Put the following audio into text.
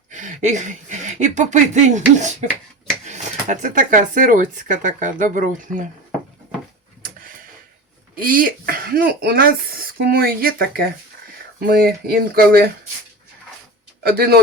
І попити нічого. А це така сиротська, така добротна. І, ну, у нас з кумою є таке. Ми інколи один.